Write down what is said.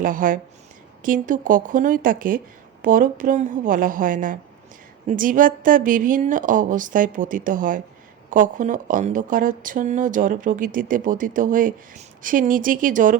হয়, কিন্তু কখনোই তাকে পরব্রহ্ম বলা হয় না। জীবাত্মা বিভিন্ন অবস্থায় পতিত হয়। কখনো অন্ধকারাচ্ছন্ন জড় প্রকৃতিতে পতিত হয়ে সে নিজেকে জড়।